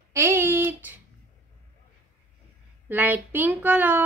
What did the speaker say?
8. Light pink color.